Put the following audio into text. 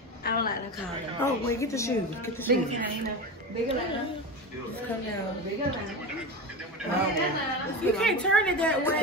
I don't like that collar. Oh, wait, get the shoes. Get the shoes. Big Atlanta. Big Atlanta. Come down. Big Atlanta. You can't turn it that way.